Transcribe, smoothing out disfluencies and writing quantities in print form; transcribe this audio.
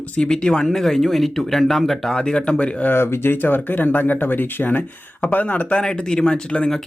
CBT 1 കഴിഞ്ഞു, ഇനി 2 രണ്ടാം ഘട്ടം, ആദ്യഘട്ടം വിജയിച്ചവർക്ക് രണ്ടാം ഘട്ട പരീക്ഷയാണ്. അപ്പോൾ അത് നടത്താനായിട്ട് തീരുമാനിച്ചിട്ടുള്ളത് നിങ്ങൾ.